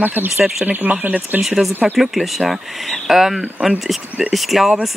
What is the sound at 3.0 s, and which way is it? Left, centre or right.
Speech, centre.